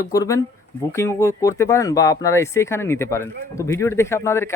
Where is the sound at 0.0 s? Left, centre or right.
Centre.